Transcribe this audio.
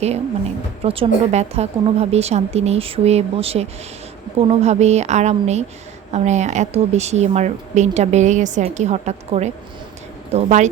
মানে প্রচণ্ড ব্যথা, কোনোভাবেই শান্তি নেই, শুয়ে বসে কোনোভাবেই আরাম নেই, মানে এত বেশি আমার পেইনটা বেড়ে গেছে আর কি হঠাৎ করে। তো বাড়ি।